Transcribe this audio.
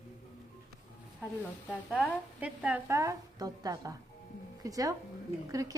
발을 넣었다가 뺐다가 넣었다가, 그죠? 네. 그렇게.